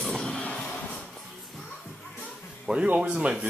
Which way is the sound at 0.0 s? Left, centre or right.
Centre.